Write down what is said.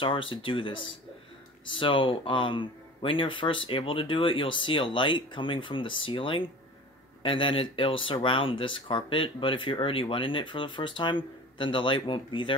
Stars to do this. So, when you're first able to do it, you'll see a light coming from the ceiling, and then it'll surround this carpet, but if you already went in it for the first time, then the light won't be there.